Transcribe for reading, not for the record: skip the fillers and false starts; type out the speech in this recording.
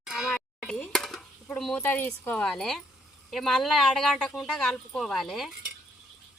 టమాటా ఇప్పుడు మూత తీసుకోవాలి. ఇక మళ్ళీ అడగంటకుండా కలుపుకోవాలి.